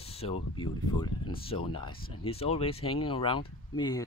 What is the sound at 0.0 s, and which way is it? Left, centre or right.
Speech, centre.